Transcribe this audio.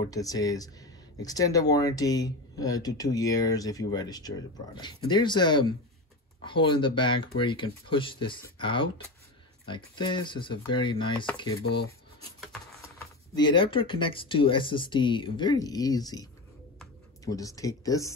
That says extend the warranty to 2 years if you register the product. And there's a hole in the back where you can push this out like this. It's a very nice cable. The adapter connects to SSD very easy. We'll just take this.